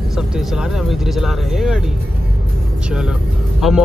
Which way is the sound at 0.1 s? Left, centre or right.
Centre.